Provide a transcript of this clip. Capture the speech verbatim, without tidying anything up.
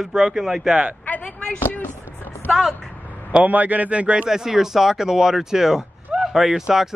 Was broken like that. I think my shoes sunk. Oh my goodness, and Grace, I see your sock in the water too. All right, your socks.